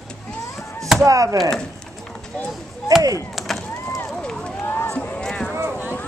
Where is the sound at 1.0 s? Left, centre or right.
Right.